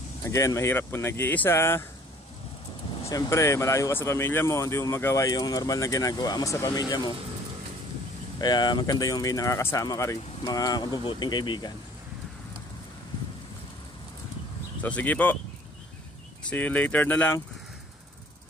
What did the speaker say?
Again, mahirap po nag-iisa. Siyempre, malayo ka sa pamilya mo, hindi mo magawa yung normal na ginagawa mo sa pamilya mo. Kaya maganda yung may nakakasama ka rin, mga mabubuting kaibigan. So sige po, see you later na lang.